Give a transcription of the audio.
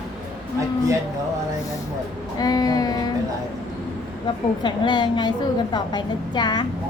อาเจียนเขาอะไรกันหมด เออ ไม่เป็นไร ว่าปู่แข็งแรงไงสู้กันต่อไปนะจ๊ะ